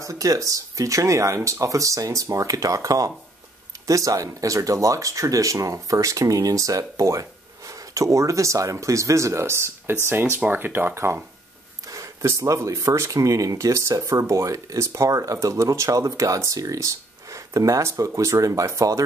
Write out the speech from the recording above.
Catholic Gifts, featuring the items off of saintsmarket.com. This item is our deluxe traditional First Communion set boy. To order this item, please visit us at saintsmarket.com. This lovely First Communion gift set for a boy is part of the Little Child of God series. The Mass book was written by Father